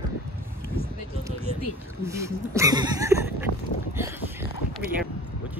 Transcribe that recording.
Stitch. What